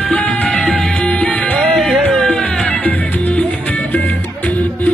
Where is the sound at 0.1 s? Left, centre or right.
Left.